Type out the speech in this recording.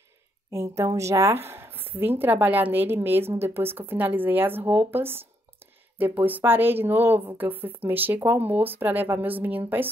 Então, já vim trabalhar nele mesmo depois que eu finalizei as roupas. Depois parei de novo, que eu fui mexer com o almoço pra levar meus meninos pra escola.